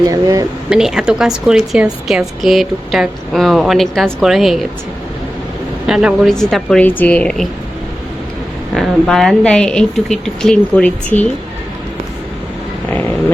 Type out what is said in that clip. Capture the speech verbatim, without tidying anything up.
আমি মানে এত কাজ করেছি আজকে, আজকে টুকটাক অনেক কাজ করা হয়ে গেছে। রান্না করেছি, তারপরে এই যে বারান্দায় একটু একটু ক্লিন করেছি।